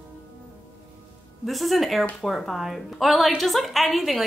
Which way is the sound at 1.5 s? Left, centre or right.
Centre.